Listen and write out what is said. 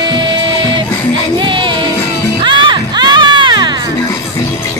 And hey, ah! Ah!